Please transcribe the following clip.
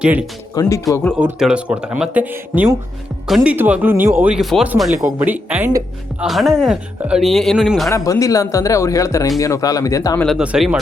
ಕೇಳಿ, ಖಂಡಿತವಾಗ್ಲೂ ಅವ್ರು ತಿಳಿಸ್ಕೊಡ್ತಾರೆ. ಮತ್ತು ನೀವು ಖಂಡಿತವಾಗ್ಲೂ ನೀವು ಅವರಿಗೆ ಫೋರ್ಸ್ ಮಾಡ್ಲಿಕ್ಕೆ ಹೋಗ್ಬೇಡಿ. ಆ್ಯಂಡ್ ಹಣ ಏನು ನಿಮ್ಗೆ ಹಣ ಬಂದಿಲ್ಲ ಅಂತಂದರೆ ಅವ್ರು ಹೇಳ್ತಾರೆ ನಿಮ್ದು ಏನೋ ಪ್ರಾಬ್ಲಮ್ ಇದೆ ಅಂತ, ಆಮೇಲೆ ಅದನ್ನ ಸರಿ.